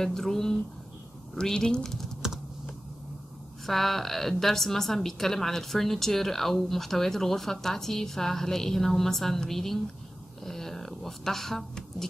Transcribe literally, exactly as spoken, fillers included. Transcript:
Bedroom reading. فالدرس مثلا بيتكلم عن ال furniture أو محتويات الغرفة بتاعتي، فهلاقي هنا هو مثلا reading وافتحها. دي.